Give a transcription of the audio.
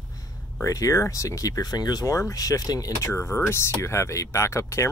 right here, so you can keep your fingers warm. Shifting into reverse, you have a backup camera.